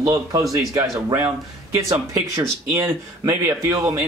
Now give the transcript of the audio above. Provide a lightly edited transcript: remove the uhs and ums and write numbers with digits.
Look, pose these guys around, get some pictures in, maybe a few of them.